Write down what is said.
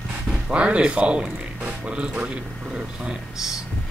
Why are they following me? What are their plans?